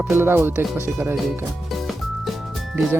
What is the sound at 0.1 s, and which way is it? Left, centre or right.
Speech, right.